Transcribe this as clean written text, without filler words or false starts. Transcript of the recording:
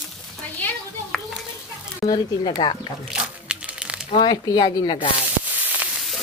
ᱢᱟᱹᱨᱤᱪ ᱤᱧ ᱞᱟᱜᱟᱣᱟᱜ ᱠᱟᱱᱟ᱾ ᱱᱚᱜᱼᱚᱭ ᱯᱮᱸᱭᱟᱡᱽ ᱤᱧ ᱞᱟᱜᱟᱣ ᱮᱫᱟ᱾